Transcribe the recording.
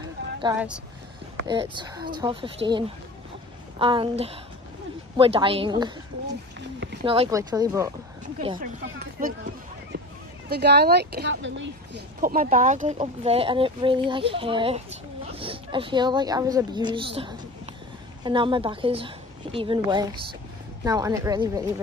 Guys, it's 12:15 and we're dying. Not like literally, but yeah. Like, the guy like put my bag like up there and it really like hurt. I feel like I was abused, and now my back is even worse now, and it really, really, really